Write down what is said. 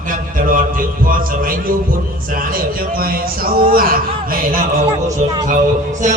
นั่งตลอดถึงพอสวัยอยู่พุนสาแล้วจังไว้เสา ให้เราเอากุศลเขาส